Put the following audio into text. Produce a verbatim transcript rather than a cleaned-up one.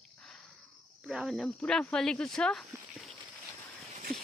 पुरा भन्दा पनि पुरा फलेको छ।